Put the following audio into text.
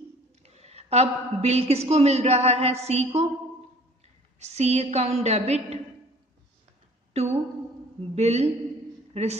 अब बिल किसको मिल रहा है? सी को। C account debit to bill।